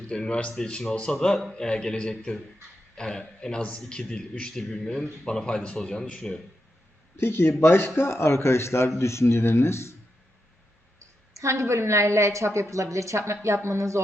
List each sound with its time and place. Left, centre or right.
0.1 s a man's voice: centre
7.2 s speech: left
11.3 s a woman's voice: right
13.4 s a woman's voice: right